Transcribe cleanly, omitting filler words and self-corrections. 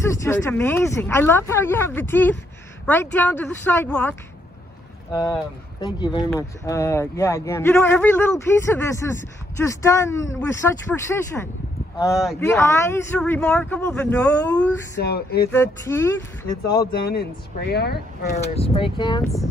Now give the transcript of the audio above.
This is just amazing. I love how you have the teeth right down to the sidewalk. Thank you very much. Yeah, again. You know, every little piece of this is just done with such precision. The eyes are remarkable, the nose, the teeth. It's all done in spray art or spray cans.